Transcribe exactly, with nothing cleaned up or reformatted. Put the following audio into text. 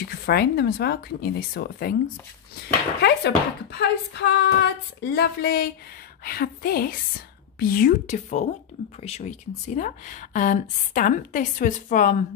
You could frame them as well, couldn't you, these sort of things? Okay, so a pack of postcards, lovely. I had this beautiful, I'm pretty sure you can see that, um, stamp. This was from